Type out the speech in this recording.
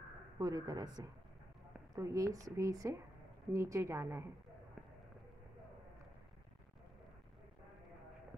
पूरी तरह से। तो ये इस वी से नीचे जाना है।